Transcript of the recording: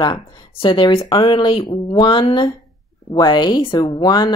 So there is only one way, so one